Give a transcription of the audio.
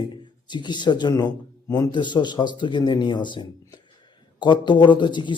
চিকিৎসার জন্য মন্তেশ্বর স্বাস্থ্যকেন্দ্রে নিয়ে আসেন। কর্তব্যরত চিকিৎসক।